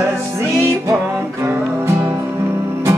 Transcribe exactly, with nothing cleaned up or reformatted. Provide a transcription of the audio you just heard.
Sleep won't come.